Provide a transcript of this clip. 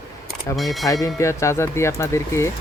এবং এই 5 ampere charger দিয়ে আপনাদেরকে।